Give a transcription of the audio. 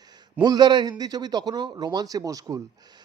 মূলধারার হিন্দি ছবি তখনও রোমান্সে মশগুল।